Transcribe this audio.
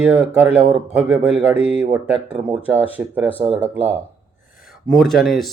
कार्यालयावर भव्य बैलगाडी व ट्रॅक्टर मोर्चा शेतकऱ्यासह धडकला. मोर्चाने.